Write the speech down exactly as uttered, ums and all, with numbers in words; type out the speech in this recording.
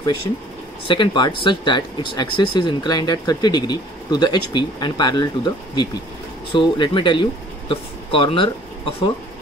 Question. Second part, such that its axis is inclined at thirty degree to the H P and parallel to the V P. So let me tell you, the corner of a